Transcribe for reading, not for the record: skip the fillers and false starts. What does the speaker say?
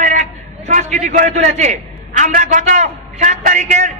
এক সংস্কৃতি গড়ে তুলেছে। আমরা গত 7 তারিখের।